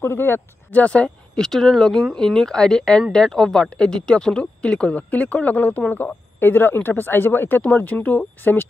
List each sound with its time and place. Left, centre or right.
0.0 s speech: left
0.7 s speech: centre